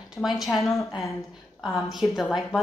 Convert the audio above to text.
to my channel and hit the like button.